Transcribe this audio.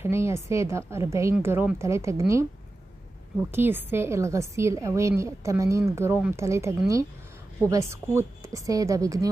طحينية سادة 40 جرام 3 جنيه، وكيس سائل غسيل أواني 80 جرام 3 جنيه، وبسكوت سادة بجنيه.